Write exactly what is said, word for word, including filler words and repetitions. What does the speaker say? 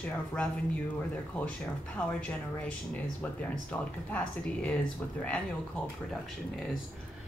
Share of revenue or their coal share of power generation is, what their installed capacity is, what their annual coal production is.